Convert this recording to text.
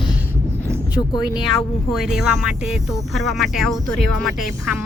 જો કોઈને આવવું હોય રહેવા માટે તો ફરવા માટે આવો તો રહેવા માટે ફાર્મ.